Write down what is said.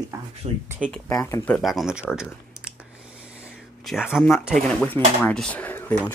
Actually take it back and put it back on the charger. Jeff, I'm not taking it with me anymore. I just leave it on.